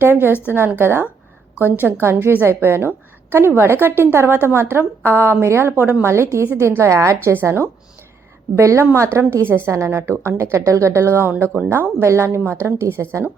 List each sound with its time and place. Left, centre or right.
0.0 s a woman's voice: right